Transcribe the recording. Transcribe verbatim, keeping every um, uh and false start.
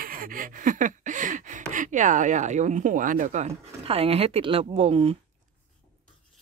อย่าอย่ายุมหัวเดี๋ยวก่อน ถ่ายยังไงให้ติดเลิฟวง